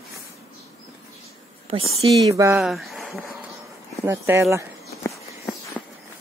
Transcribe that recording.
Спасибо, Нателла.